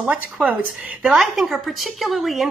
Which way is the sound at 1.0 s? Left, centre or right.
Centre.